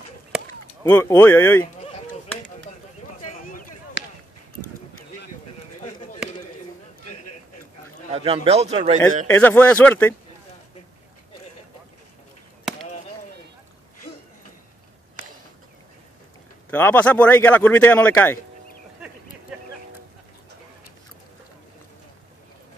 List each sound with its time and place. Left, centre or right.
0.8 s speech: centre
3.3 s a sound: left
4.0 s basketball bounce: left
4.6 s a sound: left
8.1 s a man's voice: right
9.3 s speech: centre
16.7 s speech: centre